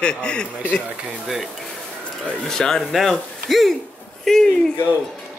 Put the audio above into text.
I was gonna make sure I came back. You shining now. Here you go.